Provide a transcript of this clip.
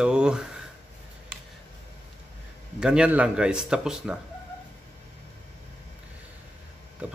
So, ganyan lang guys, tapos na.